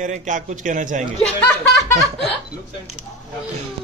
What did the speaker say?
कह रहे हैं, क्या कुछ कहना चाहेंगे?